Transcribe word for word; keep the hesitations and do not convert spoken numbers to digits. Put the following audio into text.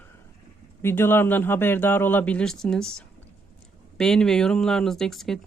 Videolarımdan haberdar olabilirsiniz. Beğeni ve yorumlarınızı eksik etmeyin.